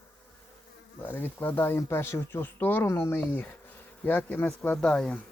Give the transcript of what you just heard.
Зараз відкладаємо перше в цю сторону ми їх. Як ми складаємо?